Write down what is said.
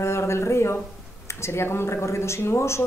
Alrededor del río sería como un recorrido sinuoso.